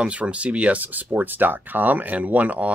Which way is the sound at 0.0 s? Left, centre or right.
Right.